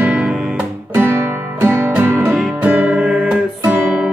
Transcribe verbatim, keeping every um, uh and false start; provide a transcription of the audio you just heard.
E peço.